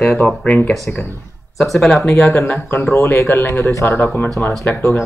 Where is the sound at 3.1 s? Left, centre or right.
Left.